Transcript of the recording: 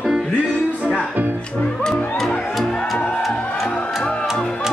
Blue skies.